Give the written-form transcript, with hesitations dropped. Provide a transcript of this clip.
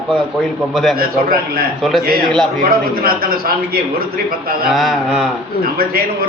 அப்போ கோயிலுக்கு போகும்போது அங்கே சொல்றாங்கல்ல, சொல்கிற செய்திகள்லாம் அப்படி இருந்தீங்க. தானே சாமிக்கு ஒருத்தரே பத்தாதான். நம்ம செய்யணும். ஒரு.